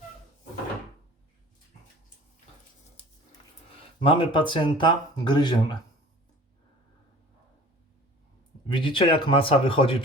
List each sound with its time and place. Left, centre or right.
4.0 s speech: left
8.7 s speech: centre